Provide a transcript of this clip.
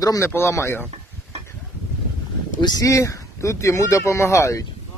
Дром не поламай його. Усі тут йому допомагають.